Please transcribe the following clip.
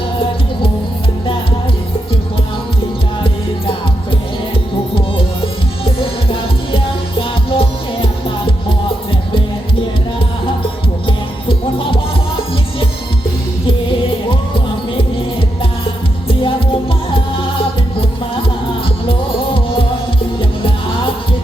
ที่ผมนั้นได้ คือความจริงใจจากแฟนทุกคน กราบเสียงกราบลงแทบตักมอบแด่แฟนที่รักทุกแห่งทุกคนพอพอพอมีเสียง ที่ความเมตตาเสียผมมา เป็นผลมากโลกยังรักคิด